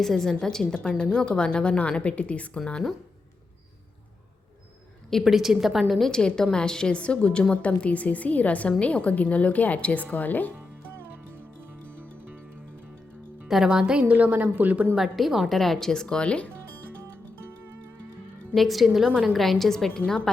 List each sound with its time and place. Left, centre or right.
0.0 s a woman's voice: centre; by 2.6 s left
5.2 s a woman's voice: centre
6.1 s a woman's voice: centre; by 10.5 s left
13.5 s a woman's voice: centre
14.0 s a woman's voice: right
14.9 s speech: centre; by 16.5 s left
18.5 s a woman's voice: centre